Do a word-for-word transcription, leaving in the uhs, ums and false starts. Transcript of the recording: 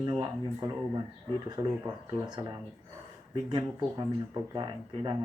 Nawa ang iyong kalooban dito sa lupa tulad sa langit. Bigyan mo po kami ng pagkain kailangan.